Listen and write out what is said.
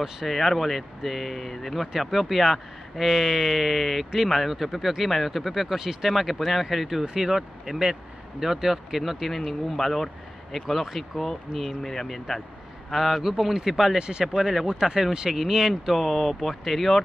Árboles de nuestra propia clima, de nuestro propio clima, de nuestro propio ecosistema, que podrían ser introducidos en vez de otros que no tienen ningún valor ecológico ni medioambiental. Al grupo municipal de Sí se puede le gusta hacer un seguimiento posterior.